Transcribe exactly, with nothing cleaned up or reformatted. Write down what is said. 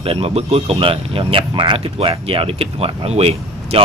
Định, và bước cuối cùng là nhập mã kích hoạt vào để kích hoạt bản quyền. Cho.